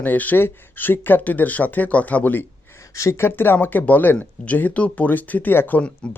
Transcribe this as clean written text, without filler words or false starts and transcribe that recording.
এসে শিক্ষার্থীদের সাথে কথা বলি। শিক্ষার্থীরা আমাকে বলেন, যেহেতু পরিস্থিতি এখন